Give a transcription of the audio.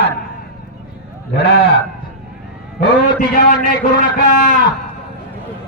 लढत हो, तिच्यावर अन्याय करू नका.